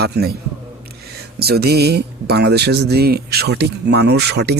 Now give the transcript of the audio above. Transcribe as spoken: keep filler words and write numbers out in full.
হাত নেই। যদি বাংলাদেশে যদি সঠিক মানুষ সঠিক।